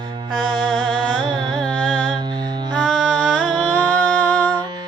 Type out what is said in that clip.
আ আ।